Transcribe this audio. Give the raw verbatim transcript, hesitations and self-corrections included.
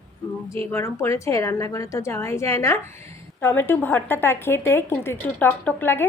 যে গরম পড়েছে রান্নাঘরে তো যাওয়াই যায় না। টমেটো ভর্তাটা খেতে কিন্তু একটু টক টক লাগে।